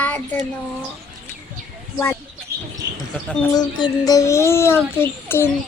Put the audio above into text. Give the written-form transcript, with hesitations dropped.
உங்களுக்கு இந்த வீடியோ பிடிச்சிருந்தா.